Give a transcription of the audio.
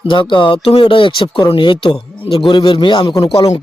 যাক, তুমি এটা অ্যাকসেপ্ট করোনি, এই তো যে গরিবের মেয়ে, আমি কোনো কলঙ্ক।